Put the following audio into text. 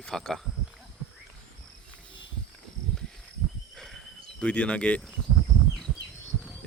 ফাঁকা। 2 দিন আগে।